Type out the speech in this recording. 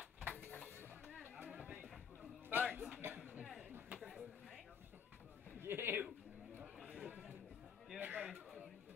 Thanks. You. Yeah, buddy.